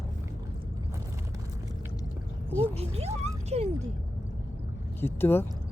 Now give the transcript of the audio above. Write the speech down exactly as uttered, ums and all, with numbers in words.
O gidiyor mu kendi? Gitti bak.